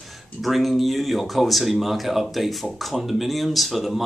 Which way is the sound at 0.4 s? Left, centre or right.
Centre.